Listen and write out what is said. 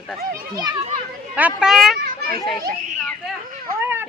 Papa. Isa, isa.